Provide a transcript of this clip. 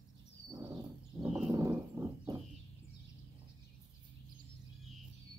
(no speech)